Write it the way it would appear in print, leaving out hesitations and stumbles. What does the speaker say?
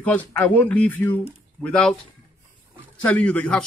Because I won't leave you without telling you that you have.